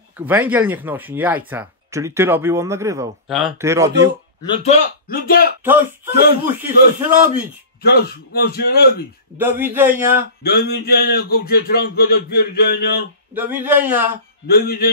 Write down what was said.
Węgiel niech nosi, nie jajca. Czyli ty robił, on nagrywał. Tak? Ty robił. No to. Coś musi coś robić. Coś musi robić. Do widzenia. Do widzenia, kupcie trąbkę do pierdzenia. Do widzenia. Do widzenia.